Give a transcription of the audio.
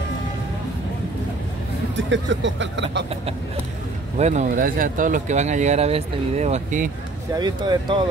Bueno, gracias a todos los que van a llegar a ver este video aquí. Se ha visto de todo.